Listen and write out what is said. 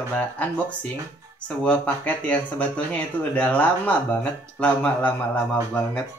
Coba unboxing sebuah paket yang sebetulnya itu udah lama banget, lama, lama, lama banget.